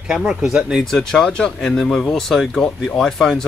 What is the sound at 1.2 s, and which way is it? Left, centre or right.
Speech, centre.